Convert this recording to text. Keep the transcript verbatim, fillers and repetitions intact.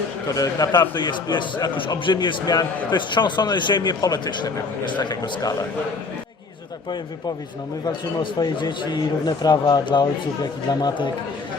Które naprawdę jest, jest jakoś olbrzymie zmian, to jest wstrząsone ziemię polityczne, jest tak jakby skala. Że tak powiem, wypowiedź. No, my walczymy o swoje dzieci i równe prawa dla ojców, jak i dla matek.